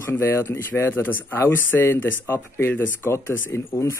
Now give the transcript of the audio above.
Werden. Ich werde das Aussehen des Abbildes Gottes in